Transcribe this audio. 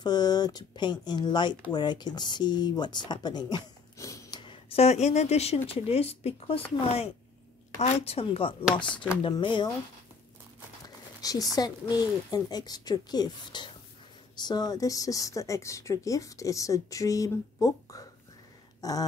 To paint in light where I can see what's happening. So in addition to this, because my item got lost in the mail, she sent me an extra gift. So this is the extra gift. It's a dream book.